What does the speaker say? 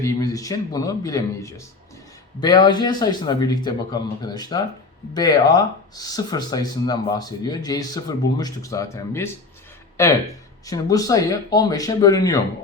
Için bunu bilemeyeceğiz. BAC sayısına birlikte bakalım arkadaşlar. BA 0 sayısından bahsediyor. C'yi 0 bulmuştuk zaten biz. Evet. Şimdi bu sayı 15'e bölünüyor mu?